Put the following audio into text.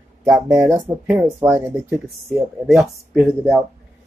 Got mad. That's my parents' wine, and they took a sip, and they all spitted it out.